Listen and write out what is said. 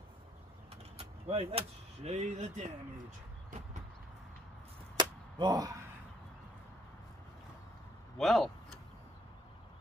Right, let's see the damage. Oh. Well.